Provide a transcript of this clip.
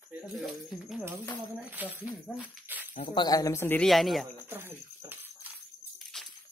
Aku pakai helm sendiri ya ini ya.